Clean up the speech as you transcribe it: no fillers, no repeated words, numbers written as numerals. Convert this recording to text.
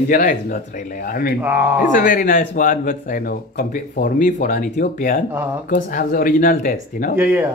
Injera is not really. I mean, it's a very nice one, but I know for me, for an Ethiopian, because I have the original taste.